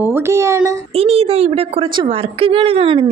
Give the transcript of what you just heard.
പോവുകയാണ്. ഇനി ഇതാ ഇവിടെ കുറച്ച് വർക്കുകൾ കാണുന്നു.